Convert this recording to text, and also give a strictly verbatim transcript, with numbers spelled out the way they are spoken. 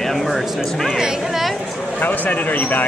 I'm Mertz. Nice to meet you. Hi, hello. How excited are you back?